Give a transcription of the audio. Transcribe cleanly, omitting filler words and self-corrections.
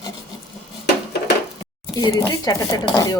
ಈ ರೀತಿ ಚಟ ಚಟ ಸಿಡಿಯೋ.